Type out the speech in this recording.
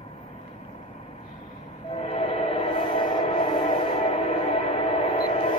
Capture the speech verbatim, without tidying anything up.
(no speech)